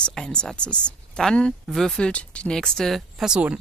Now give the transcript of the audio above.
Einsatzes. Dann würfelt die nächste Person.